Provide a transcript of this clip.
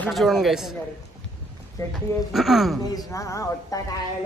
చూడండి గైస్.